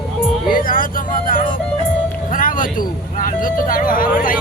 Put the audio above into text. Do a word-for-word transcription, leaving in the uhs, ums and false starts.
એ દાડો તો મારો દાડો ખરાબ હતું, પણ હાલનો તો દાડો સારો.